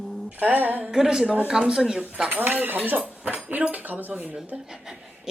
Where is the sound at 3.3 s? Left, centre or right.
Right.